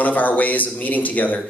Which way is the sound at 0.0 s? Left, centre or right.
Left.